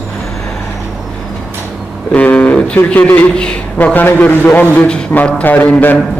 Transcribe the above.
Türkiye'de ilk vakanın görüldüğü 11 Mart tarihinden